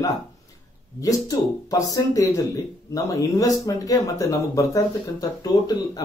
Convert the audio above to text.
ಎಷ್ಟು ಪರ್ಸೆಂಟೇಜ್ ಅಲ್ಲಿ ನಮ್ಮ ಇನ್ವೆಸ್ಟ್ಮೆಂಟ್ಗೆ ಮತ್ತೆ ನಮಗೆ ಬರ್ತಾ ಇರತಕ್ಕಂಥ ಟೋಟಲ್.